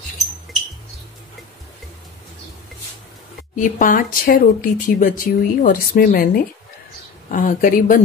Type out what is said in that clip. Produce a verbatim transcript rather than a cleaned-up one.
ये पांच छह रोटी थी बची हुई और इसमें मैंने आ, करीबन।